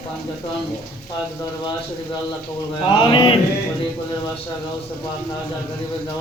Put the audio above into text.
পাঞ্জাতন পাক দরবার শরীফে আল্লাহ কবুল করেন। আমিন। ওলি কুলের বাদশা গাউসে পাক খাজা গরিবের।